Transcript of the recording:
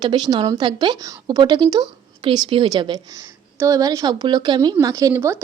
বেশ নরম থাকবে, উপরটা কিন্তু ক্রিস্পি হয়ে যাবে। তো এবারে সবগুলোকে আমি মাখিয়ে নেব।